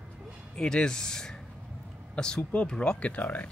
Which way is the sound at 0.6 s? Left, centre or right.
Centre.